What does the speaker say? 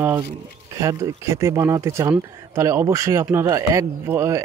খেতে বানাতে চান, তাহলে অবশ্যই আপনারা এক।